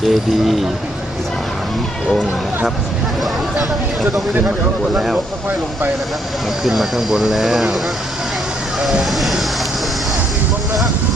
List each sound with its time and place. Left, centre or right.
0.1 s speech: centre
5.1 s speech: right
6.7 s speech: centre
8.8 s vehicle: centre